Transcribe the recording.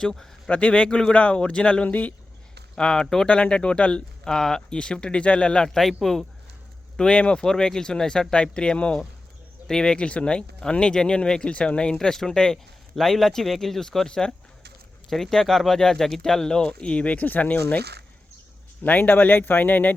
ప్రతి వెహికల్ కూడా ఒరిజినల్ ఉంది. టోటల్ అంటే టోటల్ ఈ స్విఫ్ట్ డిజైర్లలో టైప్ 2 ఏమో ఫోర్ వెహికల్స్ ఉన్నాయి సార్. టైప్ 3 ఏమో త్రీ వెహికల్స్ ఉన్నాయి. అన్ని జెన్యున్ వెహికల్స్ ఉన్నాయి. ఇంట్రెస్ట్ ఉంటే లైవ్లో వచ్చి వెహికల్ చూసుకోవచ్చు సార్. చరిత్ర కార్ బజార్ జగిత్యాలలో ఈ వెహికల్స్ అన్నీ ఉన్నాయి. 988598.